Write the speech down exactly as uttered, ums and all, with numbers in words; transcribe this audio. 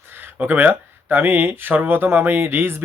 ওকে ভাইয়া, তা আমি সর্বপ্রথম আমি রিচ।